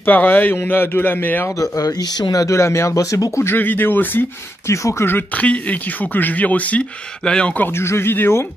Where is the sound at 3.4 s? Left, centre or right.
Left.